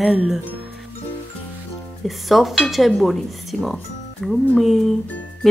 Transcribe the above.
Bello. E soffice e buonissimo. Yummy.